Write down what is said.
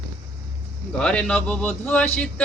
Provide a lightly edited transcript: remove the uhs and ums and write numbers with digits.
ঘরে নববধূ আসিতে।